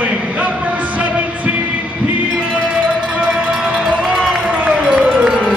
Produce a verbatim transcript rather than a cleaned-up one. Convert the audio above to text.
Number seventeen, Peter.